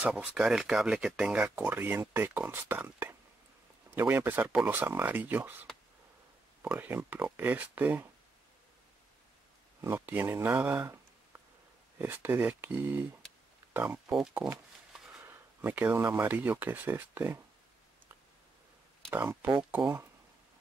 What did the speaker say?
A buscar el cable que tenga corriente constante. Yo voy a empezar por los amarillos. Por ejemplo, este no tiene nada. Este de aquí tampoco. Me queda un amarillo que es este. Tampoco.